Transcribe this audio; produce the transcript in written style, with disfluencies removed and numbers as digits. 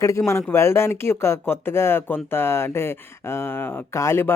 ఇక్కడికి మనకు వెళ్ళడానికి ఒక కొత్తగా కొంత అంటే కాలిబాట.